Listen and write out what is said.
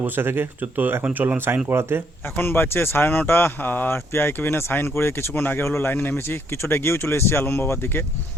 বসে থেকে। তো এখন চললাম সাইন করাতে। এখন বাজছে 9:30, আর পিআই কেবিনে সাইন করে কিছুক্ষণ আগে হলো লাইনে নেমেছি, কিছুটা গিয়েও চলে এসেছি আলম বাবার দিকে।